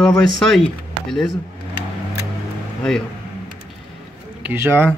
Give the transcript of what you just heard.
Ela vai sair, beleza? Aí, ó. Aqui já